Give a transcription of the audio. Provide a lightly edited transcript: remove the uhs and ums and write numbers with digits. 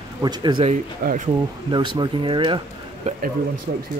Which is a actual no smoking area, but everyone smokes here.